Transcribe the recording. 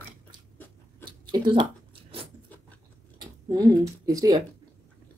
यस्तो छ, टेस्टी है।